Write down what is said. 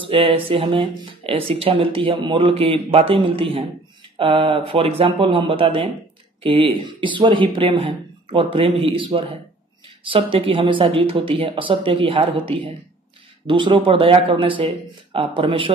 से हमें शिक्षा मिलती है, मोरल की बातें मिलती हैं। फॉर एग्जाम्पल हम बता दें कि ईश्वर ही प्रेम है और प्रेम ही ईश्वर है। सत्य की हमेशा जीत होती है, असत्य की हार होती है। दूसरों पर दया करने से परमेश्वर।